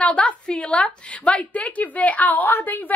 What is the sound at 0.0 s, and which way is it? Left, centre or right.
A woman's voice, centre.